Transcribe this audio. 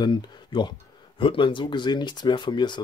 Dann, ja, hört man so gesehen nichts mehr von mir.